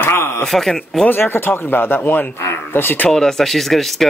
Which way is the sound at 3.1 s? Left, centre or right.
Centre.